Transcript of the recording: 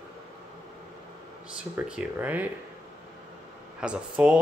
Super cute, right? Has a full